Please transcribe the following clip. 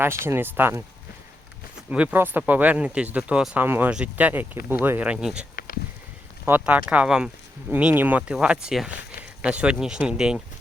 Краще не стане. Ви просто повернетесь до того самого життя, яке було і раніше. Отака вам міні-мотивація на сьогоднішній день.